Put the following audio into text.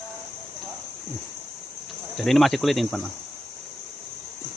Jadi ini masih kulit ini teman-teman.